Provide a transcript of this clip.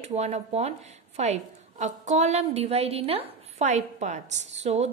1 upon 5. A column divided in a 5 parts. So